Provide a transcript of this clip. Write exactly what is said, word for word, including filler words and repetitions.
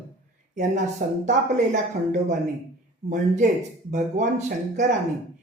यांना संतापलेल्या खंडोबाने, म्हणजेच भगवान शंकराने.